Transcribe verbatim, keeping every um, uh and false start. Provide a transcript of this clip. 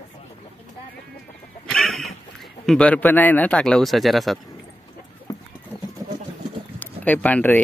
बर्फ नाही ना टाकला उसाच्या रसात? काही पांढरे.